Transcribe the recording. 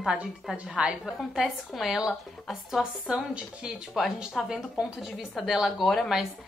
Vontade de gritar de raiva. Acontece com ela a situação de que, tipo, a gente tá vendo o ponto de vista dela agora, mas